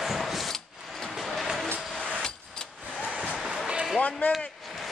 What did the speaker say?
1 minute.